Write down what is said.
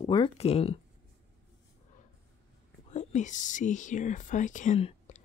Working. Let me see here if I can.